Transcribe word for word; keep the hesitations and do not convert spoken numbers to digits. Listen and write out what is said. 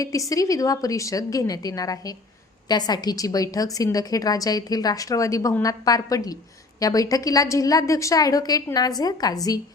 तिसरी विधवा परिषद घेण्यात येणार आहे. त्यासाठीची बैठक सिंदखेड राजा येथील राष्ट्रवादी भवनात पार पडली. या बैठकीला जिल्हाध्यक्ष ॲडव्होकेट नाझेर काझी.